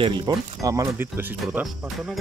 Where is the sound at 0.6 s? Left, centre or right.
Right.